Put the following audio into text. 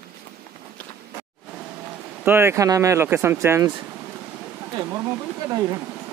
तो एखान हमें लोकेशन चेंज।